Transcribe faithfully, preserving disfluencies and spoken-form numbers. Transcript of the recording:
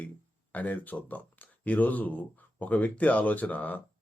అనేది చూద్దాం. ఈరోజు ఒక వ్యక్తి ఆలోచన.